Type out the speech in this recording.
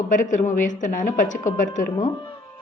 కొబ్బరి తురుము వేస్తున్నాను, పచ్చి కొబ్బరి తురుము.